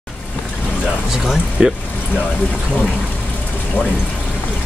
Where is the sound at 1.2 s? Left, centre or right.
Centre.